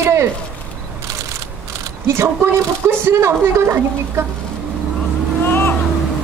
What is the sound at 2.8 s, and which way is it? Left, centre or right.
Speech, right.